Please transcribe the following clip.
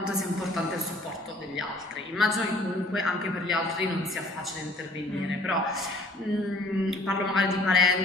Sia importante il supporto degli altri. Immagino che comunque anche per gli altri non sia facile intervenire, però parlo magari di parenti.